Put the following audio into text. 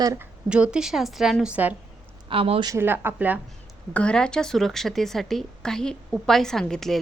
तर ज्योतिषशास्त्रानुसार अमावस्येला आपल्या घराच्या सुरक्षतेसाठी काही उपाय सांगितलेले.